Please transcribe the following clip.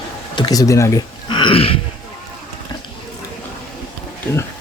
তো কিছুদিন আগে।